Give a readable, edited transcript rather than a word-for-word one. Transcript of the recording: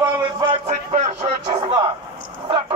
21 числа.